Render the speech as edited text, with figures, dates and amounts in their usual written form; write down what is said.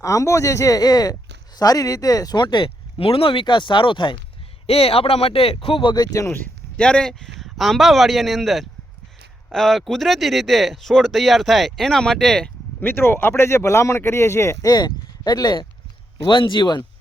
આંબો જે છે એ સારી રીતે સોંટે, મૂળનો વિકાસ સારો થાય એ આપણા માટે ખૂબ અગત્યનું છે. ત્યારે આંબાવાડિયાની અંદર કુદરતી રીતે છોડ તૈયાર થાય એના માટે મિત્રો આપણે જે ભલામણ કરીએ છીએ એ એટલે વનજીવન.